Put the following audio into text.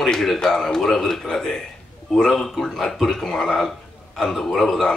தலைமுறைகளுக்கான உறவு இருக்கிறதே, உறவுக்குள் நட்பு இருக்குமானால் அந்த உறவு தான்.